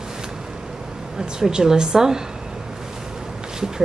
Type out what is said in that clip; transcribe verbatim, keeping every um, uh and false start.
That's for Jalissa. Keep her.